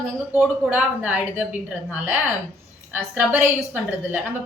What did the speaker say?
அங்கங்கே கோடு கோடாக வந்து ஆயிடுது அப்படின்றதுனால ஸ்க்ரப்பரே யூஸ் பண்ணுறது இல்லை. நம்ம.